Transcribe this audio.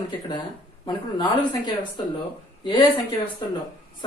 మనకి ఇక్కడ మనకు 4 సంఖ్యా వ్యవస్థల్లో ఏ ఏ సంఖ్యా వ్యవస్థల్లో